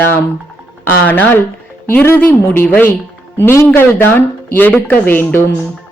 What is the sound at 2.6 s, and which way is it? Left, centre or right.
A man's voice, left.